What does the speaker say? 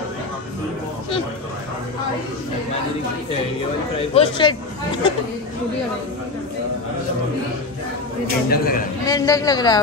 Oh shit. मेंढक लग रहा है। मेंढक लग रहा है।